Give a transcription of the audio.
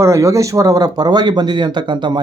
ಯೋಗೇಶ್ವರ್ ಅವರ ಪರವಾಗಿ ಬಂದಿದೆ ಅಂತಕ್ಕಂಥ.